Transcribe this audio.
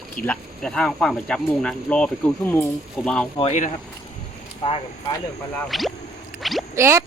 กิ๋นละ แต่ถ้าขว้างไปจับโมงนะ รอไปเกิ่งชั่วโมงก็บ่เอา พอเอ๊ะนะครับ ปลากับปลาเรื่องปลาลาว เอ็ด